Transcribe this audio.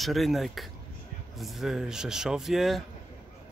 Rynek w Rzeszowie.